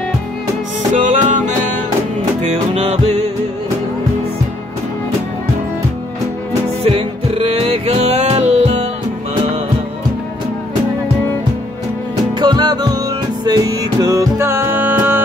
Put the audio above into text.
Solamente una vez se entrega el alma con la dulce y total.